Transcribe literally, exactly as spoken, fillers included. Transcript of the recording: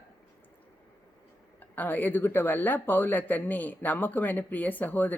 ఆ, ఎదుగుట వల్ల పౌలు అతన్ని నమ్మకమైన ప్రియ సహోదరు.